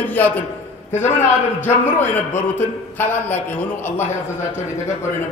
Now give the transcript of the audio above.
ነቢያትን ከዘመነ አደም ጀምሮ የነበሩትን ታላላቅ የሆኑ አላህ ያዘዛቸውን የተገበሩ።